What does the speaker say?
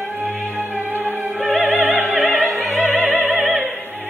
(no speech)